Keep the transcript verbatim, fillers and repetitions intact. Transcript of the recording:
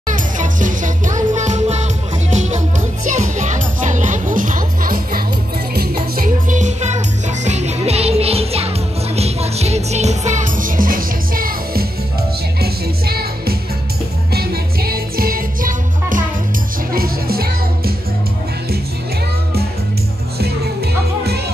小汽车躲猫猫，跑着地洞不见了。小老虎跑跑跑，做运动身体好。小山羊咩咩叫，小地头吃青草。十二生肖，十二生肖，斑马姐姐叫。拜拜。十二生肖，哪里去了？山羊咩。